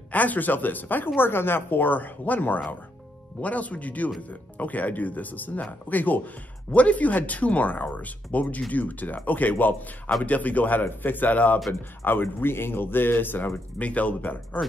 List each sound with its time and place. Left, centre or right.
0.1 s speech: left
12.0 s speech: left
13.7 s speech: left